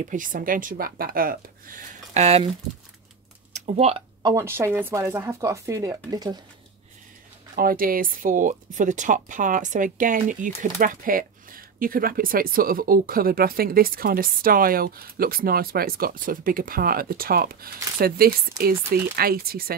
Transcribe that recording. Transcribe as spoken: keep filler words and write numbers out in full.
Pretty, so I'm going to wrap that up. Um, what I want to show you as well is I have got a few little ideas for for the top part. So again, you could wrap it you could wrap it so it's sort of all covered, but I think this kind of style looks nice where it's got sort of a bigger part at the top. So this is the eighty centimeter.